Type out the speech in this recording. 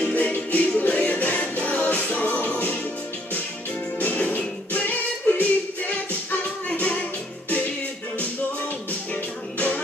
Keep playing that love song. When we met, I had been alone.